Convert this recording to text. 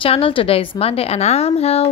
Channel. Today is Monday and I'm here.